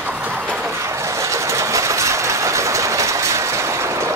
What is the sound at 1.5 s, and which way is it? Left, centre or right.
Train, right.